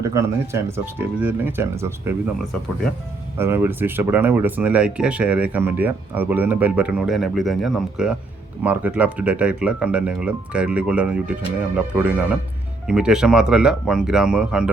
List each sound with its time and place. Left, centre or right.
0.0 s speech: centre
3.3 s speech: centre